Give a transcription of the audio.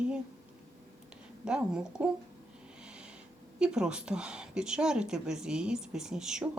Да, в муку. І просто піджарити без яєць, без нічого.